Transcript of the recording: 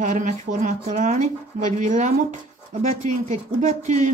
Három egyformát találni, vagy villámot. A betűnk egy U betű.